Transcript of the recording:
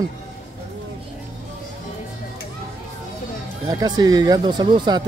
Ya casi llegando. Saludos a